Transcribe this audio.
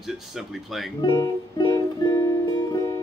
Just simply playing.